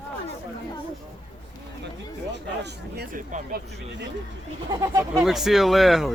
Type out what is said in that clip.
Олексій Олегович.